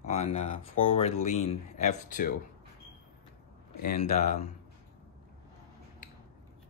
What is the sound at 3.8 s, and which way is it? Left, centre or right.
Speech, left.